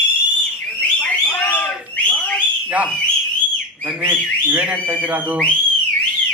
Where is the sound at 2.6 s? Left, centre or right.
Right.